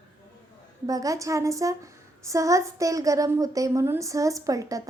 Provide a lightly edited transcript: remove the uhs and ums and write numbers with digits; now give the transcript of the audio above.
बघा छान असं सहज तेल गरम होते म्हणून सहज पलटत.